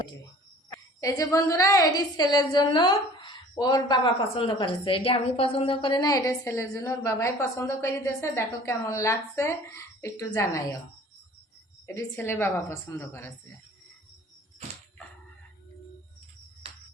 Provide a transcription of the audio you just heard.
এই যে বন্ধুরা, এটি ছেলের জন্য ওর বাবা পছন্দ করেছে, এটা আমি পছন্দ করি না, এটা ছেলের জন্য ওর বাবাই পছন্দ করে দিয়েছে। দেখো কেমন লাগছে একটু জানাইও। এটি ছেলে বাবা পছন্দ করেছে।